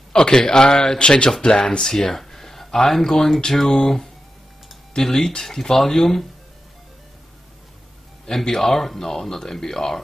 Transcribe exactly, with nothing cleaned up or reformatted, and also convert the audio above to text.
Okay, uh, change of plans here. I'm going to delete the volume. M B R? No, not M B R.